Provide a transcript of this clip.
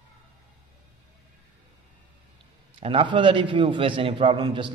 And after that, if you face any problem, just